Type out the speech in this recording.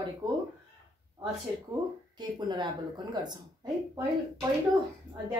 पढेको अक्षरको केही पुनरावलोकन गर्छौँ है। पहिलो अध्याय।